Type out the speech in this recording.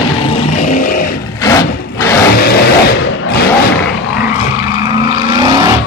(no speech)